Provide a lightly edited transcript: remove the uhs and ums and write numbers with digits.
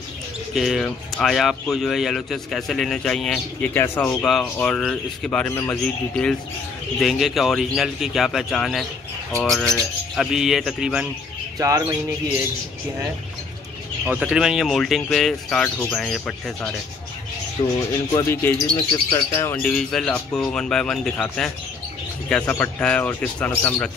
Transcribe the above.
कि आया आपको जो है येलो चेस्ट कैसे लेने चाहिए, ये कैसा होगा और इसके बारे में मज़ीद डिटेल्स देंगे कि ओरिजिनल की क्या पहचान है। और अभी ये तकरीबन 4 महीने की एज के हैं और तकरीबन ये मोल्टिंग पे स्टार्ट हो गए हैं ये पट्टे सारे। तो इनको अभी केजेस में शिफ्ट करते हैं और इंडिविजुअल आपको one by one दिखाते हैं कि कैसा पट्टा है और किस तरह से हम रखें।